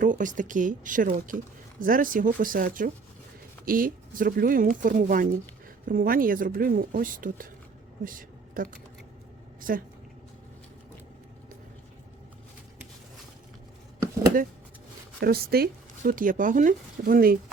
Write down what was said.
Ось такий широкий. Зараз його посаджу і зроблю йому формування. Формування я зроблю йому ось тут. Ось так. Все. Буде рости. Тут є пагони, вони